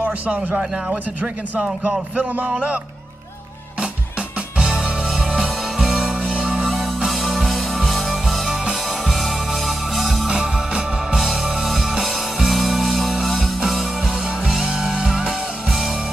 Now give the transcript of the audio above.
Our songs right now. It's a drinking song called Fill 'Em On Up.